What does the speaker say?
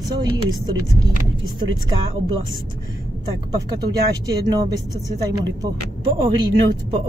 Celý historická oblast. Tak Pavka to udělá ještě jednou, abyste se tady mohli poohlídnout,